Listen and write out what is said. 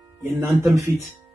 የእናንተም ፊት።